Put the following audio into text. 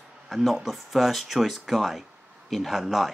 and not the first choice guy in her life.